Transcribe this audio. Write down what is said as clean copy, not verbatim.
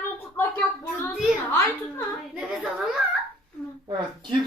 Tutmak yok. Burnunu tutma. Hayır, tutma. Nefes alamam. Evet, kim?